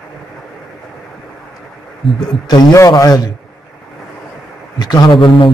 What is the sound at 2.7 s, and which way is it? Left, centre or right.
Speech, left.